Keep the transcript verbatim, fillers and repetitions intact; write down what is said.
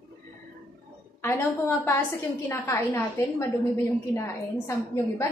Anong pumapasok yung kinakain natin? Madumi ba yung kinain? Yung iba,